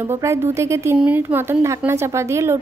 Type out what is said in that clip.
প্রায় 2 থেকে 3 মিনিট মতন ঢাকনা চাপা দিয়ে লো।